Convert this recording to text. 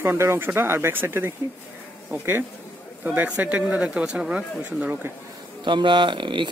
ফ্রন্টের অংশটা, আর ব্যাক সাইডটা দেখি। ওকে, তো ব্যাক সাইডটা কিন্তু দেখতে পাচ্ছেন আপনারা, খুবই সুন্দর। ওকে, তো আমরা।